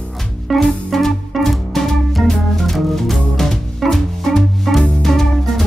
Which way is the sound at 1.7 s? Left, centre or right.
Centre.